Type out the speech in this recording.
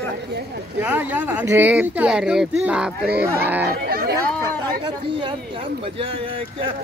क्या यार? रेप क्या रेप, बाप रे बाप। यार क्या मजा आया है क्या?